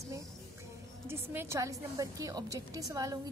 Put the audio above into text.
जिसमें 40 नंबर के ऑब्जेक्टिव सवाल होंगे।